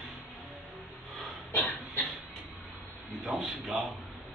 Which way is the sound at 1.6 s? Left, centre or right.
Left.